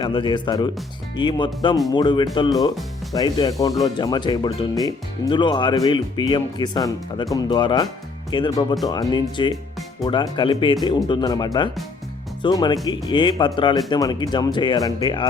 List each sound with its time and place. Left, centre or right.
0.0 s speech: centre